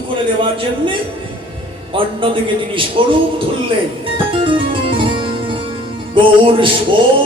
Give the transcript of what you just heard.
করে দেওয়ার জন্যে অন্যদিকে তিনি স্বরূপ ধরলেন। গৌর।